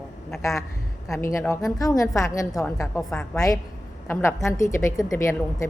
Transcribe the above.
นะคะค่ะมีเงินออกเงินเข้าเงินฝากเงินถอนค่ะก็ฝากไว้สำหรับท่านที่จะไปขึ้นทะเบียนลงทะ